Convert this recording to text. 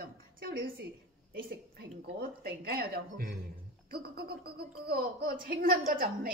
即係有時你食蘋果，突然間有陣好嗰個清新嗰陣味。